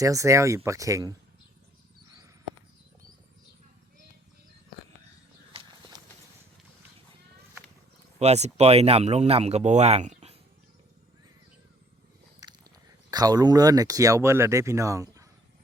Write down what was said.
แซวๆ อยู่ปลาเข็ง ว่าสิปล่อยน้ำลงน้ำก็บ่ว่าง ข้าวลุงเลินน่ะเขียวเบิดแล้วเด้พี่น้อง